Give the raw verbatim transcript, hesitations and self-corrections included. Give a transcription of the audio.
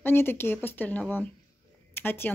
Они такие пастельного оттенка.